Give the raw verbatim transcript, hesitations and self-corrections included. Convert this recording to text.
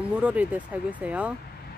물오리들 살고 있어요.